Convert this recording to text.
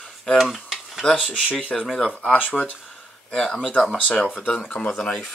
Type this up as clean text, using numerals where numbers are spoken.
This sheath is made of ashwood. I made that myself. It doesn't come with a knife.